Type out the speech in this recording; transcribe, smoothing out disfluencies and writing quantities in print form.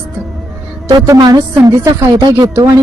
तर तो माणूस संधीचा फायदा घेतो आणि.